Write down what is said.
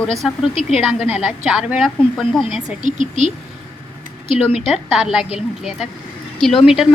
चौरसाकृती क्रीडांगणाला चार वेळा कुंपण घालण्यासाठी किती किलोमीटर तार लागेल म्हटले. आता किलोमीटर.